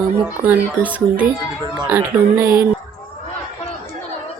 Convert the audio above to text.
ముక్కు కనిపిస్తుంది. అట్లున్నాయి.